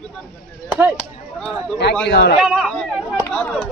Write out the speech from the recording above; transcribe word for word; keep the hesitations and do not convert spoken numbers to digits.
Tackle కావాలా?